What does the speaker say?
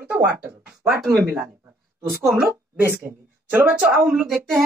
तो water, water में मिलाने पर, तो उसको हम लोग बेस कहेंगे। चलो बच्चों अब हम लोग देखते हैं।